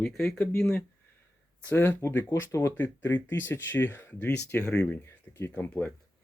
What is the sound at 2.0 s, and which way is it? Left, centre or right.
Speech, left.